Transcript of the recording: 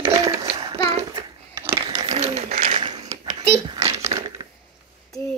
Spaghetti.